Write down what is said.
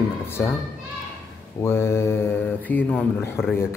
نفسها، وفي نوع من الحرية.